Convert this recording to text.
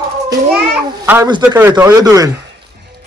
Yeah. Hi, Miss Decorator, how you doing?